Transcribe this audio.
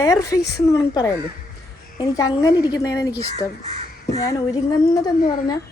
Air face എന്ന് വേണമെങ്കിൽ പറയാമല്ലോ. എനിക്ക് അങ്ങനെ ഇരിക്കുന്നതിന് എനിക്കിഷ്ടം. ഞാൻ ഒരുങ്ങുന്നതെന്ന് പറഞ്ഞാൽ.